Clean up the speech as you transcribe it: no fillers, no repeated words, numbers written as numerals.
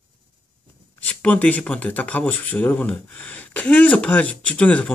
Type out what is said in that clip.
10번대, 20번대 딱 봐보십시오. 여러분은 계속 봐야지. 집중해서.